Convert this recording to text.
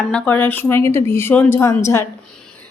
রান্না করার সময় কিন্তু ভীষণ ঝঞ্ঝাট।